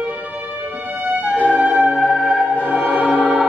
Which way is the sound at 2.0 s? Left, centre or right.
Centre.